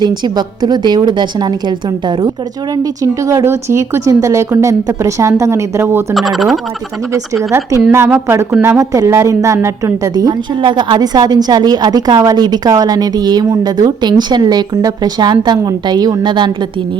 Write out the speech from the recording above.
భక్తులు దేవుడి దర్శనానికి వెళ్తుంటారు. ఇక్కడ చూడండి, చింటుగాడు చీకు చింత లేకుండా ఎంత ప్రశాంతంగా నిద్రపోతున్నాడో. వాటి పని బెస్ట్ కదా, తిన్నామా పడుకున్నామా తెల్లారిందా అన్నట్టుంటది. మనుషుల్లాగా అది సాధించాలి, అది కావాలి, ఇది కావాలి అనేది ఏముండదు. టెన్షన్ లేకుండా ప్రశాంతంగా ఉంటాయి ఉన్న దాంట్లో తిని.